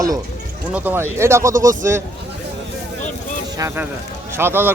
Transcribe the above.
ভালো উন্নত মানের। এটা কত করছে? 7,000। 7,000।